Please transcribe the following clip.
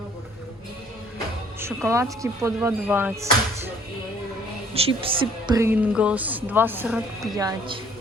Шоколадки по 2,20. Чіпси Pringles 2,45.